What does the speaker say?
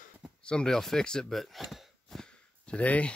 Someday I'll fix it, but today